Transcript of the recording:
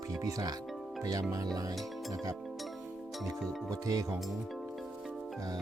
ผีปีศาจพญามารร้ายนะครับ นี่คืออุปเทของ